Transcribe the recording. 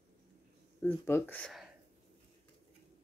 These books.